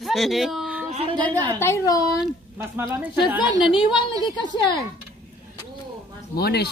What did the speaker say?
Hello, si Dada Tyron. Mas malamig siya. Sir, naniwang lagi ka, sir. Mo na.